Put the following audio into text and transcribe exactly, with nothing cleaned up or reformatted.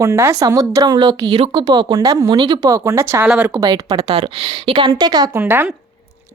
సముద్రంలోకి ఇరుక్కుపోకుండా, మునిగిపోకుండా చాలా వరకు బయటపడతారు. ఇక అంతేకాకుండా.